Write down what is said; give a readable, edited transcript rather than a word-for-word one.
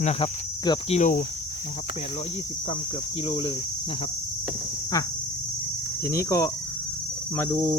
นะครับ เกือบกิโลนะครับ820 กรัมเกือบกิโลเลยนะครับ อ่ะ ทีนี้ก็ มาดู